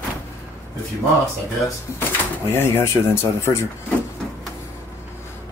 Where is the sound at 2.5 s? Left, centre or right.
Left.